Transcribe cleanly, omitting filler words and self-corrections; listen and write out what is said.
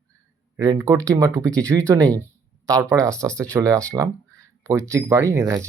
Raincoat কিংবা টুপি কিছুই তো নেই। তারপরে আস্তে আস্তে চলে আসলাম পৈতৃক বাড়ি নেতাজি।